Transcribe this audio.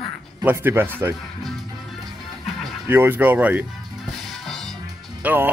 Lefty bestie. You always go right. Oh.